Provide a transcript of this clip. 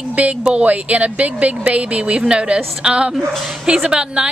Big boy and a big, big baby, we've noticed. He's about 9